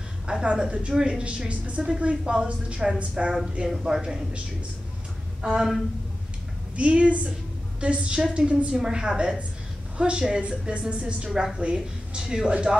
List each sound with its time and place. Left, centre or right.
0.3 s a woman's voice: centre
3.6 s speech: centre
5.4 s speech: centre
6.8 s a woman's voice: right